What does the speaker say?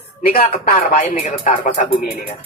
Nika ketar, Pak, nika ketar pasak bumi nika.